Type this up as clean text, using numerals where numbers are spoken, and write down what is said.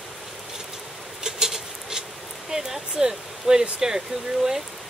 Hey, that's a way to scare a cougar away.